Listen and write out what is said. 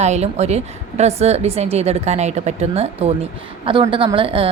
ആയാലും ഒരു dress design ചെയ്തെടുക്കാനായിട്ട് പറ്റുമെന്ന് തോന്നി. അതുകൊണ്ട് നമ്മൾ